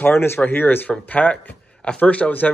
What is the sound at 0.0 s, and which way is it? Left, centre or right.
Speech, left.